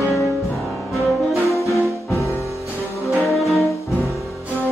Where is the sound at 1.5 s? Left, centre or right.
Left.